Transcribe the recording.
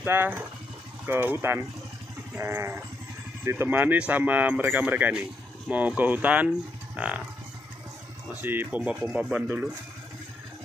Kita ke hutan. Nah, ditemani sama mereka-mereka ini. Mau ke hutan. Nah, masih pompa-pompa ban dulu.